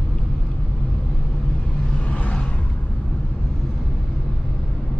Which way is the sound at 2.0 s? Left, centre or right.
Left.